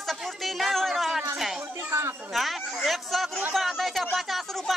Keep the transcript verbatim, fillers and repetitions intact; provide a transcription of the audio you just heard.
पूर्ति नहि होइ रहल छै। एक सौ रुपा दै छै, पचास रुपा।